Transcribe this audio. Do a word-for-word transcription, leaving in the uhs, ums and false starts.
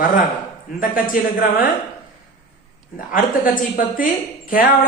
வர்றாங்க. இந்த கட்சியில் இருக்கிறவன் இந்த அடுத்த கட்சியை பத்தி கேவலம்.